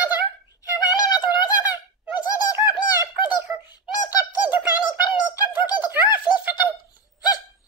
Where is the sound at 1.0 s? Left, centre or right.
Left.